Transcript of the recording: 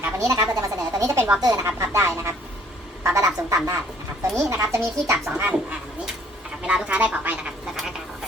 ครับวันนี้นะครับเราจะมาเสนอตัวนี้จะเป็น walker นะครับพับได้นะครับ ปรับระดับสูงต่ำได้นะครับตัวนี้นะครับจะมีที่จับ2อันแบบนี้นะครับเวลาลูกค้าได้ของไปนะครับลูกค้าก็กางออกไป